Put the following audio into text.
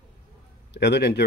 Other than